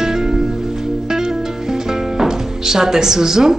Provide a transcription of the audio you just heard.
Շատ ես ուզում։